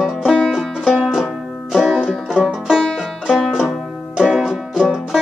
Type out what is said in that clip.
(no speech)